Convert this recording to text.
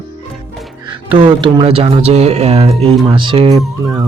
তো তোমরা জানো যে এই মাসে।